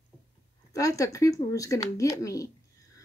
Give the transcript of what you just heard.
I thought the creeper was gonna get me.